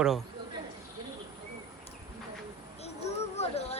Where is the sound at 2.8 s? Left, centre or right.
Left.